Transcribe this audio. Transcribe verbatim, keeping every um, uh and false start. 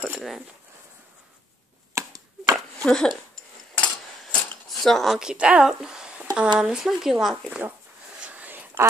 Put it in. Okay. So I'll keep that out. Um, this might be a long video.